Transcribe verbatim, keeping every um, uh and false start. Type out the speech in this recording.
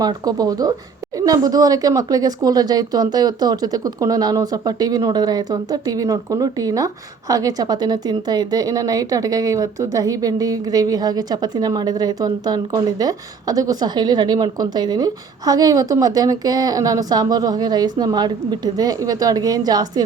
ಮಾಡ್ಕೋಬಹುದು. ಇನ್ನು ಬುಧವಾರಕ್ಕೆ ಮಕ್ಕಳಿಗೆ ಸ್ಕೂಲ್ ರಜೆ ಇತ್ತು ಅಂತ ಇವತ್ತು ಅವ್ರ ಜೊತೆ ಕೂತ್ಕೊಂಡು ನಾನು ಸ್ವಲ್ಪ ಟಿ ವಿ ನೋಡಿದ್ರೆ ಆಯಿತು ಅಂತ ಟಿ ವಿ ನೋಡಿಕೊಂಡು ಟೀನ ಹಾಗೆ ಚಪಾತಿನ ತಿಂತಾ ಇದ್ದೆ. ಇನ್ನು ನೈಟ್ ಅಡುಗೆಗೆ ಇವತ್ತು ದಹಿ ಬೆಂಡಿ ಗ್ರೇವಿ ಹಾಗೆ ಚಪಾತಿನ ಮಾಡಿದರೆ ಆಯಿತು ಅಂತ ಅಂದ್ಕೊಂಡಿದ್ದೆ. ಅದಕ್ಕೂ ಸಹ ಇಲ್ಲಿ ರೆಡಿ ಮಾಡ್ಕೊತಾ ಇದ್ದೀನಿ. ಹಾಗೆ ಇವತ್ತು ಮಧ್ಯಾಹ್ನಕ್ಕೆ ನಾನು ಸಾಂಬಾರು ಹಾಗೆ ರೈಸ್ನ ಮಾಡಿಬಿಟ್ಟಿದ್ದೆ. ಇವತ್ತು ಅಡುಗೆ ಏನು ಜಾಸ್ತಿ.